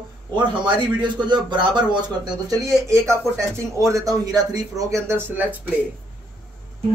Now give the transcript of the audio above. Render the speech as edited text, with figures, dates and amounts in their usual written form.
और हमारी वीडियोस को जो बराबर वॉच करते हो। तो चलिए एक आपको टेस्टिंग और देता हूँ हीरा 3 प्रो के अंदर। Select play.